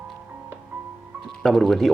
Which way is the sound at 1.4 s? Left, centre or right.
Centre.